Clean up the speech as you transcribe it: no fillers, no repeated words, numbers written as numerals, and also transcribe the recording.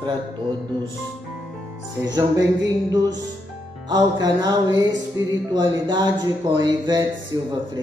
Para todos. Sejam bem-vindos ao canal Espiritualidade com Ivete Silva.